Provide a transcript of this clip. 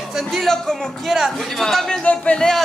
Sentilo como quieras. Yo también doy pelea.